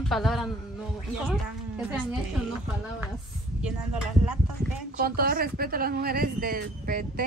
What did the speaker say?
Palabras no, ya están, que se han hecho, no palabras. Llenando las latas, vean, con todo respeto a las mujeres del PT.